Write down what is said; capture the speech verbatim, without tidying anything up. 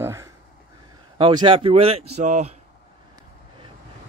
Uh, I was happy with it, so.